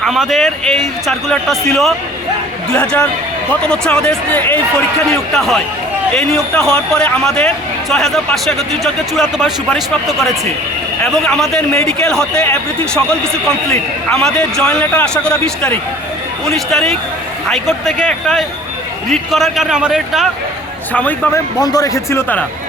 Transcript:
আমাদের এই সার্কুলারটা ছিল 2000 গত বছর আমাদের এই পরীক্ষা নিয়োগটা হয়। এই নিয়োগটা হওয়ার পরে আমাদের 6531 জনকে চূড়ান্তভাবে সুপারিশপ্রাপ্ত করেছে এবং আমাদের মেডিকেল হতে এভরিথিং সকল কিছু কমপ্লিট। আমাদের জয়েন লেটার আশা করা 20 তারিখ, 19 তারিখ হাইকোর্ট থেকে একটা রিট করার কারণে আমাদের এটা সাময়িকভাবে বন্ধ রেখেছিল তারা।